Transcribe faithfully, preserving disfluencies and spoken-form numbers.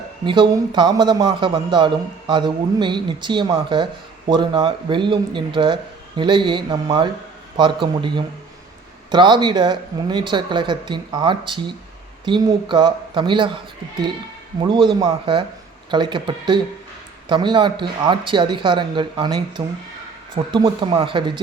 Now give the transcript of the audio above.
மிகவும் தாமதமாக வந்தாலும் அது உண்மை நிச்சயமாக ஒரு நாள் வெல்லும் என்ற நிலையை நம்மால் பார்க்க முடியும். திராவிட முன்னேற்றக் கழகத்தின் ஆட்சி திமுக தமிழகத்தில் முழுவதுமாக கலைக்கப்பட்டு தமிழ்நாட்டு ஆட்சி அதிகாரங்கள் அனைத்தும் ஒட்டுமொத்தமாக விஜய்.